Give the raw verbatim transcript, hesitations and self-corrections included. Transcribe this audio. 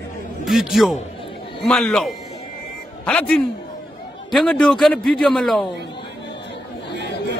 Video malo. Alatin tenga do kan video malo.